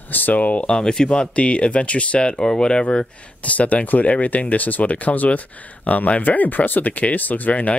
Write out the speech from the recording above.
So if you bought the adventure set or whatever, the set that include everything, this is what it comes with. I'm very impressed with the case. Looks very nice.